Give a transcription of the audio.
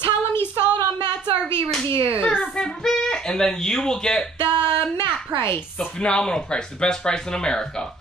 Tell them you saw it on Matt's RV Reviews. And then you will get the Matt price. The phenomenal price, the best price in America.